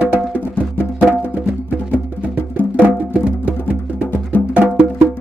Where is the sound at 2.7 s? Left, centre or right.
Right.